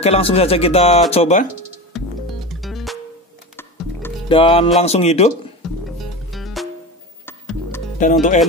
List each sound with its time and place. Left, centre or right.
0.0 s speech: centre
2.0 s music: centre
3.5 s music: centre
4.8 s speech: left
6.3 s music: centre
8.0 s speech: left